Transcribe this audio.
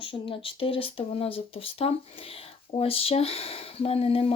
Що на 400 вона затовста. Ось ще в мене немає.